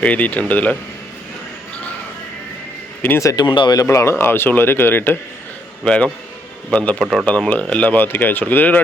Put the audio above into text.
എഴുതിയിട്ടുണ്ട് ഇതിൽ. ഇനിയും സെറ്റ് മുണ്ട് അവൈലബിൾ ആണ്. ആവശ്യമുള്ളവർ കയറിയിട്ട് വേഗം ബന്ധപ്പെട്ടോട്ടോ. നമ്മൾ എല്ലാ ഭാഗത്തേക്കും അയച്ചു കൊടുക്കും. ഇതൊരു.